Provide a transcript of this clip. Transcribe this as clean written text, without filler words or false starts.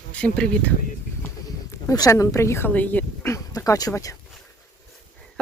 Всім привіт. Ми в Шеннон приїхали її закачувати.